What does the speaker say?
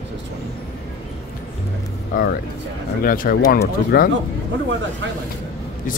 All right, I'm gonna try one more 2 grand. Oh, I wonder why that's highlighted. It's